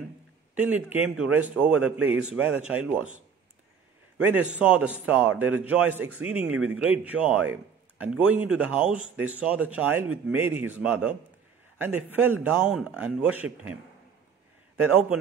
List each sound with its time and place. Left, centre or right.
0.6 s speech: centre
4.2 s speech: centre
14.8 s speech: centre